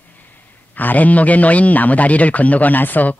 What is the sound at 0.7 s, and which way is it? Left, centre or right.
A man's voice, left.